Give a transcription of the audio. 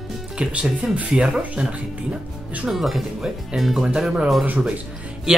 ¿Se dicen fierros en Argentina? Es una duda que tengo, ¿eh? En comentarios me lo resolvéis. Y